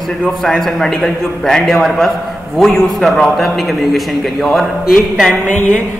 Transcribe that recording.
Institute of Science and Medical जो band है हमारे पास वो यूज़ कर रहा होता है अपनी कम्युनिकेशन के लिए। और एक टाइम में ये